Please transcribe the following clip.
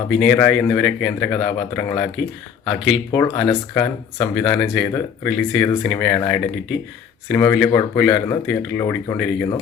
വിനയ് റായ് എന്നിവരെ കേന്ദ്ര കഥാപാത്രങ്ങളാക്കി അഖിൽ പോൾ, അനസ് ഖാൻ സംവിധാനം ചെയ്ത് റിലീസ് ചെയ്ത സിനിമയാണ് ഐഡന്റിറ്റി. സിനിമ വലിയ കുഴപ്പമില്ലായിരുന്നു, തിയേറ്ററിൽ ഓടിക്കൊണ്ടിരിക്കുന്നു.